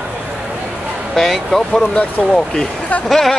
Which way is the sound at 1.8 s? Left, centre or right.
Left.